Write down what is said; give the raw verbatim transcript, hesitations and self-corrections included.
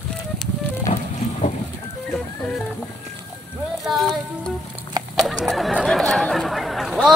Green light. Green light.